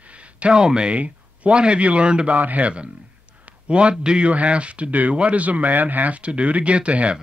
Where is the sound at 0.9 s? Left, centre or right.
Right.